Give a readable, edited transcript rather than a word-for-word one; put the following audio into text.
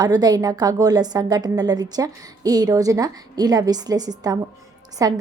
అరుదైన ఖగోళ సంఘటనల రీత్యా ఈ రోజున ఇలా విశ్లేషిస్తాము.